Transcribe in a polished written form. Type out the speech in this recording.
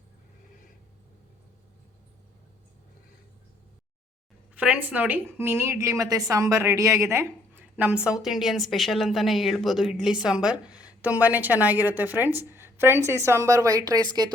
Friends ನೋಡಿ, mini idli ಮತ್ತು ಸಾಂಬಾರು ರೆಡಿಯಾಗಿದೆ. ನಮ್ಮ south Indian special ಅಂತಲೇ ಹೇಳ್ಬೋದು. ಇಡ್ಲಿ ಸಾಂಬಾರು ತುಂಬಾ ಚೆನ್ನಾಗಿರುತ್ತೆ ಫ್ರೆಂಡ್ಸ್. ಫ್ರೆಂಡ್ಸ್, ಈ ಸಾಂಬಾರು ವೈಟ್ ರೈಸ್ಗೆ.